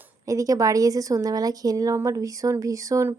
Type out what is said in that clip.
এদিকে বাড়ি এসে সন্ধ্যাবেলা খেয়ে নিলাম। আমার ভীষণ ভীষণ।